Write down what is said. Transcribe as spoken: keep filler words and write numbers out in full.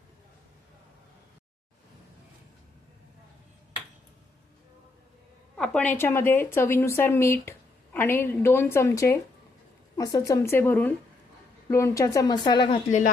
आपण याच्यामध्ये चवीनुसार मीठ आणि दोन चमचे असं चमचे भरून लोणच्याचा मसाला घातलेला.